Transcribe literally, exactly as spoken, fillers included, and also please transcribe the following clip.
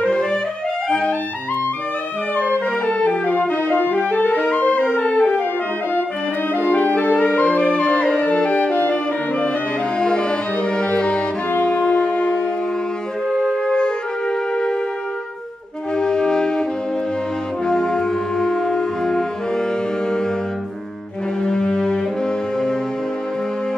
(no speech)